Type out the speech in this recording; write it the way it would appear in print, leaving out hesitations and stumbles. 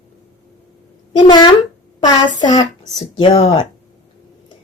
แม่น้ำป่าสักสุดยอด